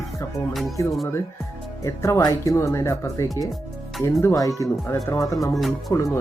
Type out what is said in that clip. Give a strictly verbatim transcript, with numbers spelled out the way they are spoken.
അപ്പം എനിക്ക് തോന്നുന്നത് എത്ര വായിക്കുന്നു എന്നതിന്റെ അപ്പുറത്തേക്ക് എന്ത് വായിക്കുന്നു, അത് എത്രമാത്രം നമ്മൾ ഉൾക്കൊള്ളുന്നു.